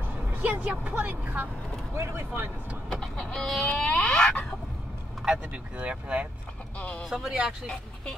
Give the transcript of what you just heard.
Here's your pudding cup. Where do we find this one? At the nuclear plant. Somebody actually.